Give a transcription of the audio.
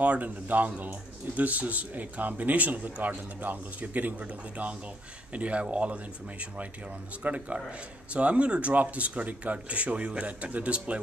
Card and the dongle. This is a combination of the card and the dongles. You're getting rid of the dongle and you have all of the information right here on this credit card. So I'm going to drop this credit card to show you that the display